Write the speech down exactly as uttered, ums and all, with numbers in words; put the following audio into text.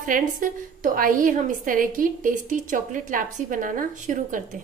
Friends, तो आइए हम इस तरह की टेस्टी चॉकलेट लापसी बनाना शुरू करते हैं।